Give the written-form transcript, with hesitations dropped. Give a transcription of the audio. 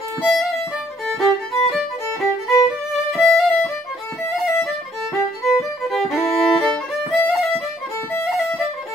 (no speech)